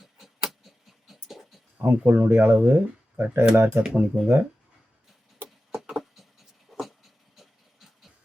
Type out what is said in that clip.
ஆம்கோலினுடைய அளவு கரெக்டாக எல்லோரும் கட் பண்ணிக்கோங்க.